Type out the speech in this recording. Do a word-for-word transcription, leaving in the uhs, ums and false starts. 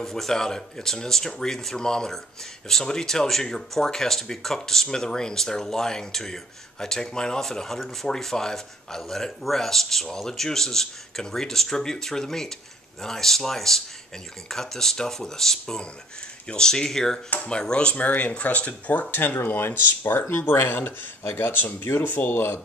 Without it. It's an instant read thermometer. If somebody tells you your pork has to be cooked to smithereens, they're lying to you. I take mine off at a hundred forty-five. I let it rest so all the juices can redistribute through the meat. Then I slice, and you can cut this stuff with a spoon. You'll see here my rosemary encrusted pork tenderloin, Spartan brand. I got some beautiful uh,